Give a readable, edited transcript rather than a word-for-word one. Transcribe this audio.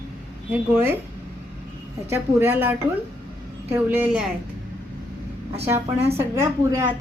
हे गोळे ह्याच्या पुऱ्या लाटून ठेवलेल्या आहेत. अशा आपण ह्या सगळ्या पुऱ्या आता.